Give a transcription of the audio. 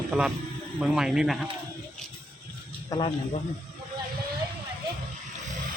ตลาดเมืองใหม่นี่นะฮะ ตลาดอย่างก็